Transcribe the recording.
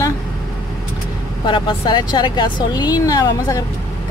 Para pasar a echar gasolina, vamos a